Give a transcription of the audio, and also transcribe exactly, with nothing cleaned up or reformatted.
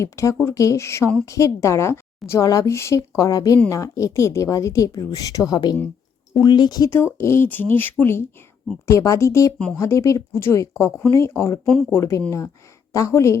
শিব ঠাকুরকে শঙ্খের দ্বারা জলাভিষেক করাবেন না, এতে দেবাদিদেব রুষ্ট হবেন। উল্লেখিত এই জিনিসগুলি দেবাদিদেব মহাদেবের পুজোয় কখনোই অর্পণ করবেন না, তাহলে।